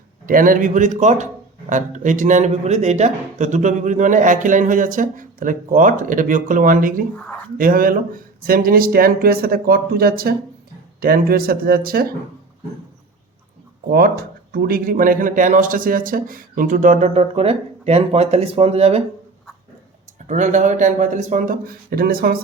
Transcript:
ট্যানের বিপরীত কট আর 89-এর বিপরীত এইটা, তো দুটো বিপরীত মানে একই লাইন হয়ে যাচ্ছে। তাহলে কট এটা বিয়োগ করলে 1 ডিগ্রি, এইভাবে এলো। সেম জিনিস ট্যান টু এর সাথে কট টু যাচ্ছে, ট্যান টু এর সাথে যাচ্ছে কট 2 ডিগ্রি, মানে এখানে ট্যান 88 যাচ্ছে, into dot dot dot করে ট্যান 45 পর্যন্ত যাবে। টোটালটা হবে ট্যান 45 পর্যন্ত। এটা নিয়ে সমস্যা।